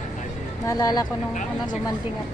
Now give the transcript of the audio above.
Naalala ko nung ano, lumanding ako.